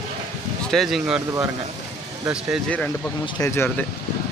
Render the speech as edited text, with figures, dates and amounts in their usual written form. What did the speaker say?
Stage இங்கே வருது பாருங்கள். இந்த ஸ்டேஜ் ரெண்டு பக்கமும் ஸ்டேஜ் வருது.